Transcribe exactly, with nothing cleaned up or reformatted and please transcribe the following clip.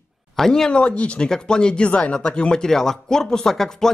Они аналогичны как в плане дизайна, так и в материалах корпуса, как в плане